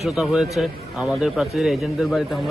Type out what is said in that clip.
হয়েছে, আমাদের প্রার্থীদের এজেন্টদের বাড়িতে হামলা।